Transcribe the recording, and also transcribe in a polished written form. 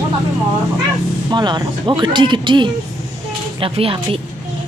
Tapi molor kok. Molor. Oh, gede-gede. Lah kuwi apik.